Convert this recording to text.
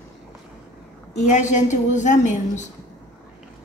E a gente usa menos.